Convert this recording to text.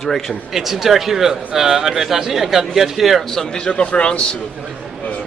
Direction. It's interactive advertising. I can get here some video conference.